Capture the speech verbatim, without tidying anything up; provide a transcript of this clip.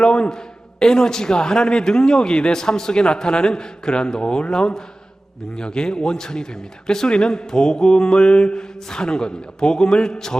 놀라운 에너지가, 하나님의 능력이 내 삶 속에 나타나는 그러한 놀라운 능력의 원천이 됩니다. 그래서 우리는 복음을 사는 겁니다. 복음을.